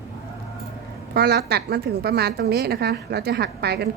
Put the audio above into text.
พอเราตัดมาถึงประมาณตรงนี้นะคะ เราจะหักปลายกัน